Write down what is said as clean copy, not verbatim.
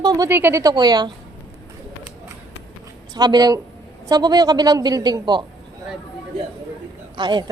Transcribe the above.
Pong butika dito, kuya? Sa kabilang, saan po ba yung kabilang building po? Ah, ito.